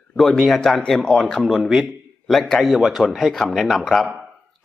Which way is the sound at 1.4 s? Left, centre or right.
Centre.